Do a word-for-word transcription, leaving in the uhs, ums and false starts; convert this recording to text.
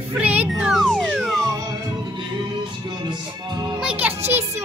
Freddo! Ma è ghiaccissimo!